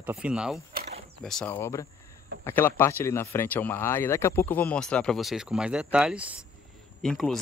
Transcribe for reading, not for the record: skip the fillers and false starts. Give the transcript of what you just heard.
Reta final dessa obra. Aquela parte ali na frente é uma área. Daqui a pouco eu vou mostrar para vocês com mais detalhes. Inclusive.